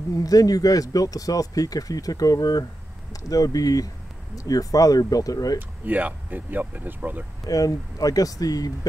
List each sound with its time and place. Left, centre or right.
0.2 s speech: left
5.9 s speech: right
7.4 s speech: left